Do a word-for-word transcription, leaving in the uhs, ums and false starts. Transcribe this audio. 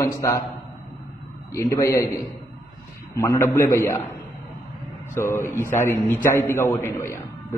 పంచుతా. ఏంటి భయ్యా ఇది? మన డబ్బులే భయ్యా. సో ఈసారి నిజాయితీగా ఓటేయండి భయ్యా.